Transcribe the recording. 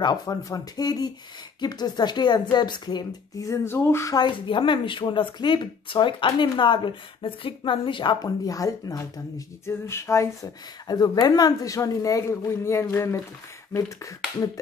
Auch von Tedi gibt es, da steht dann selbstklebend. Die sind so scheiße. Die haben nämlich schon das Klebezeug an dem Nagel. Und das kriegt man nicht ab und die halten halt dann nicht. Die sind scheiße. Also wenn man sich schon die Nägel ruinieren will mit